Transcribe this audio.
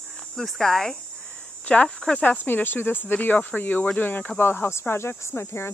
Blue sky. Jeff, Chris asked me to shoot this video for you. We're doing a couple of house projects. My parents